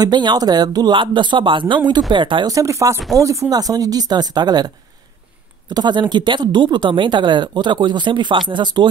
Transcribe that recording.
Bem alta, galera, do lado da sua base, não muito perto, tá? Eu sempre faço 11 fundações de distância, tá, galera? Eu tô fazendo aqui teto duplo também, tá, galera? Outra coisa que eu sempre faço nessas torres.